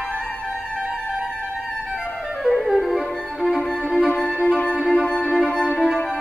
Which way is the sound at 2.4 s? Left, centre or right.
Centre.